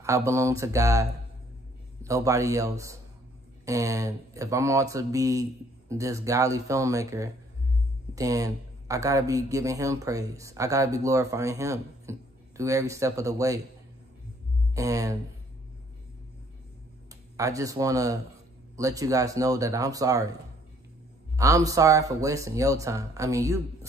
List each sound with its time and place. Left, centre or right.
0.0 s speech: centre
2.0 s speech: centre
14.8 s speech: centre
17.1 s speech: centre
21.4 s speech: centre